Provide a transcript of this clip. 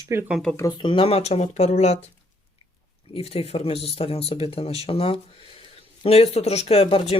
Szpilką po prostu namaczam od paru lat i w tej formie zostawiam sobie te nasiona. No jest to troszkę bardziej